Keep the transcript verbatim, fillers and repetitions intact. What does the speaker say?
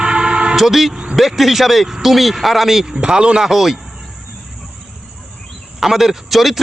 যদি ব্যক্তি হিসাবে তুমি আর আমি ভালো না হই, আমাদের চরিত্র।